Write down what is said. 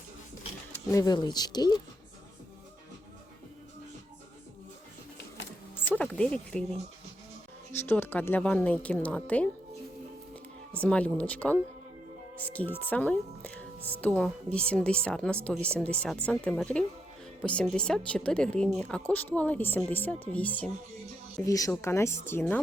Невеличкий. 49 гривень. Шторка для ванної кімнати з малюночком, з кільцями 180 на 180 см по 74 гривні, а коштувала 88. Вішалка настінна.